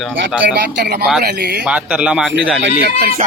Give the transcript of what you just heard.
72ला मागून आले. 72ला मागणी झालेली आहे. 75.